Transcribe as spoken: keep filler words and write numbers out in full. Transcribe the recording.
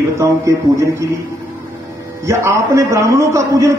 देवताओं के पूजन के लिए, या आपने ब्राह्मणों का पूजन।